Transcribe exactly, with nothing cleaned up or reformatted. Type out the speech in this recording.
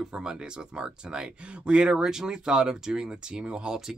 For Mondays with Mark tonight. We had originally thought of doing the Temu haul together.